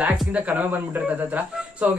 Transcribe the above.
ಲ್ಯಾಕ್ಸ್ ಗಿಂತ ಕಡಿಮೆ ಬಂದ್ಬಿಟ್ಟಿರುತ್ತೆ ಹತ್ರ. ಸೊ.